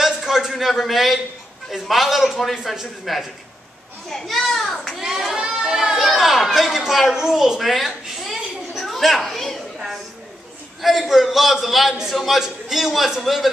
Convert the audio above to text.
Best cartoon ever made is My Little Pony Friendship is Magic. No! No! Come on, Pinkie Pie rules, man. Now, Eggbert loves Aladdin so much, he wants to live in